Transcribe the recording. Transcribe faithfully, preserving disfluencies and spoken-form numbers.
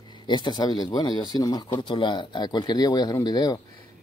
Esta sábila es buena, yo así nomás corto la... A cualquier día voy a hacer un video.